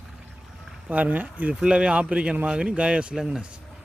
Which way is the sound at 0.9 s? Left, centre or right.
Right.